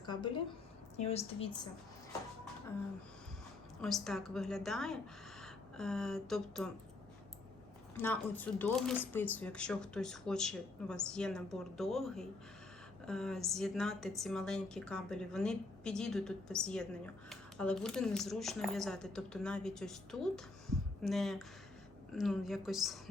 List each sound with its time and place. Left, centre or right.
0.0 s a sound: centre
0.9 s a woman's voice: centre
3.8 s speech: centre
7.9 s speech: centre